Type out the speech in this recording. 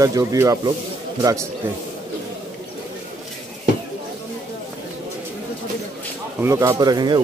जो भी आप लोग रख सकते हैं। हम लोग कहाँ पर रखेंगे?